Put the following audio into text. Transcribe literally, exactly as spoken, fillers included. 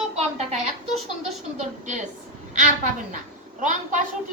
কম টাকায় এত সুন্দর সুন্দর ড্রেস আর পাবেন না। রং পাশ উঠলে।